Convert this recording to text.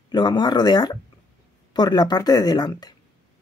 Lo vamos a rodear por la parte de delante.